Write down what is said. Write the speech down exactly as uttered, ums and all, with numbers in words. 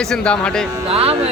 দাম হাটে? দাম।